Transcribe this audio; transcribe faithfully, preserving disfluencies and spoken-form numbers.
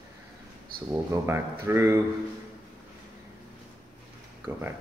So we'll go back through, go back.